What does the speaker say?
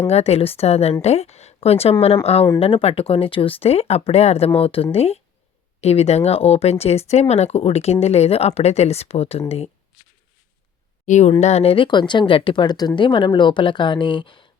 తెలుస్తుందంటే కొంచెం మనం ఆ ఉండను పట్టుకొని చూస్తే అప్పుడే అర్థమవుతుంది. ఈ విధంగా ఓపెన్ చేస్తే మనకు ఉడికింది లేదో అప్పుడే తెలిసిపోతుంది. ఈ ఉండ అనేది కొంచెం గట్టి పడుతుంది. మనం లోపల కానీ